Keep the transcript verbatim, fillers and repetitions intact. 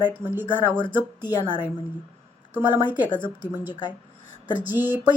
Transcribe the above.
आहेत म्हणली, घरावर जप्ती येणार आहे म्हणली. तुम्हाला माहिती आहे का जप्ती म्हणजे काय? तर जी पै.